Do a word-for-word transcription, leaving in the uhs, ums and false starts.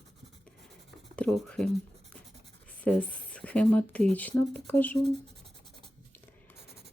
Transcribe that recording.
Трохи все схематично покажу.